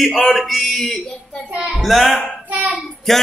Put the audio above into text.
R E؟ لا.